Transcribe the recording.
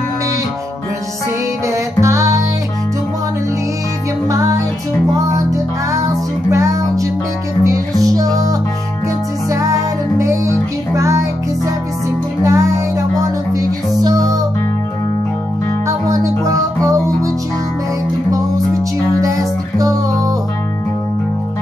Me. Girl, you say that I don't wanna leave your mind to wander out, surround you, make it feel sure. Got desire to make it right, 'cause every single night I wanna feel your soul. I wanna grow old with you, make the most with you, that's the goal.